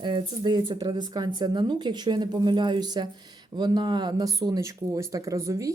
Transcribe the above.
Це, здається, традисканція нанук, якщо я не помиляюся. Вона на сонечку ось так.